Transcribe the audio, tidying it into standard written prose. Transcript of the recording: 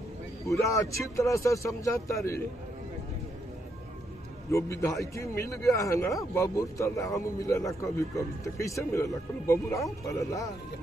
पूरा अच्छी तरह से समझाता रे। जो विधायकी मिल गया है ना, बबूर तले आम मिलेला कभी कभी, तो कैसे मिलेला? कोनो बबूर आम फरेला।